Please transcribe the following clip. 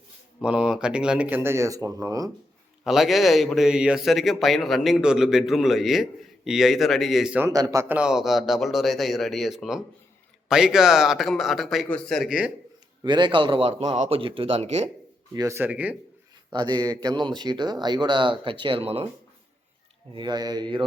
మనం కటింగ్లన్నీ కిందే చేసుకుంటున్నాము. అలాగే ఇప్పుడు ఈ వచ్చేసరికి పైన రన్నింగ్ డోర్లు బెడ్రూమ్లో ఇవి అయితే రెడీ చేసాం. దాని పక్కన ఒక డబల్ డోర్ అయితే ఇది రెడీ చేసుకున్నాం. పైకి అటక పైకి వచ్చేసరికి వేరే కలర్ వాడుతున్నాం ఆపోజిట్ దానికి. ఇవి వచ్చేసరికి అది కింద ఉంది షీటు, అవి కూడా కట్ చేయాలి మనం. ఇక ఈరోజు.